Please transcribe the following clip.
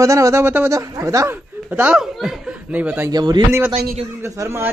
बताना, बताओ बताओ बताओ बताओ बताओ। नहीं बताएंगे वो रील नहीं बताएंगे क्योंकि उनका शर्म आ।